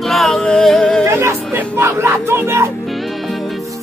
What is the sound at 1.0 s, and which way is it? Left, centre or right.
Speech, right.